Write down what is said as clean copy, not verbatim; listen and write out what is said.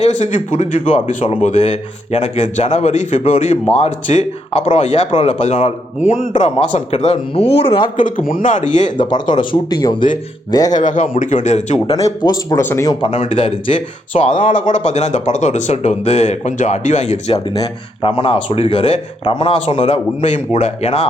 தயவு செஞ்சு புரிஞ்சுக்கோ அப்படின்னு சொல்லும்போது எனக்கு ஜனவரி, பிப்ரவரி, மார்ச், அப்புறம் ஏப்ரலில் 14 நாள், 3.5 மாதம், கிட்டத்தட்ட 100 நாட்களுக்கு முன்னாடியே இந்த படத்தோட ஷூட்டிங்கை வந்து வேக வேக முடிக்க வேண்டியதாக இருந்துச்சு. உடனே போஸ்ட் ப்ரொடக்ஷனையும் பண்ண வேண்டியதாக இருந்துச்சு. ஸோ அதனால் கூட பார்த்தீங்கன்னா இந்த படத்தோட ரிசல்ட் வந்து கொஞ்சம் அடி வாங்கிருச்சு அப்படின்னு ரமணா சொல்லியிருக்காரு. ரமணா சொன்னதில் உண்மையும் கூட. ஏன்னா